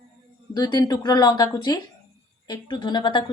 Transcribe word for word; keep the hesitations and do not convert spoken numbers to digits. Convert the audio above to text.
দুই তিন টুকরো লঙ্কা কুচি, একটু ধনে পাতা কুচি।